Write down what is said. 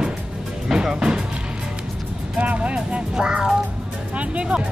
没搞。对啊，我有在。啊，这个。